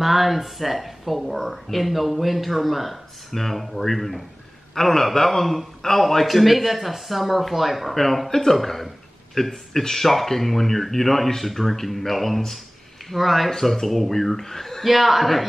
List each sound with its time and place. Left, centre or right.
0.0 s a man's voice: centre
8.3 s a man's voice: centre
8.5 s a man's voice: centre
13.5 s a man's voice: centre
14.9 s speech: centre